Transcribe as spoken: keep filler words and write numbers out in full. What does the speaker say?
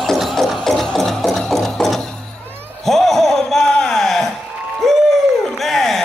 Oh my! Woo, man!